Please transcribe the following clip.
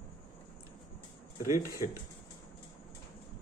Read head.